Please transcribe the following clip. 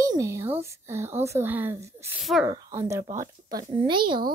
Females also have fur on their bottom, but males